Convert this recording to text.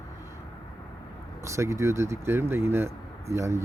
Kısa gidiyor dediklerim de yine yani.